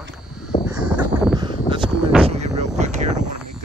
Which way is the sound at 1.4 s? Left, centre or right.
Centre.